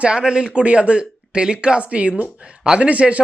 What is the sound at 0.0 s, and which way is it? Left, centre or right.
A man's voice, centre.